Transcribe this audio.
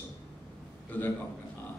To the doctor.